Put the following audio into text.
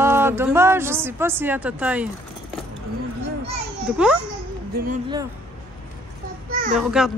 Ah, dommage, je sais pas s'il y a ta taille. De quoi? Demande-leur. Mais regarde.